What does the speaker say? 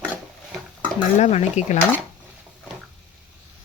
நல்லா வணக்கிக்கலாம்.